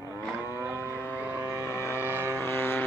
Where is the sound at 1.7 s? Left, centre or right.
Left.